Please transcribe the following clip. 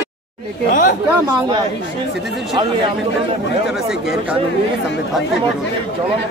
क्या मांग है? Citizenship amendment bill पूरी तरह से गैर कानूनी है, संविधान के विरुद्ध है।